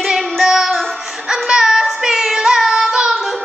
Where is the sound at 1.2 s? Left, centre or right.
Centre.